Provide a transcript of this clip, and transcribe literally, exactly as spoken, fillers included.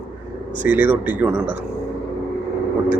Seal ചെയ്ത് ഒട്ടിക്കുവാണ് കണ്ടോ. ഒട്ടി.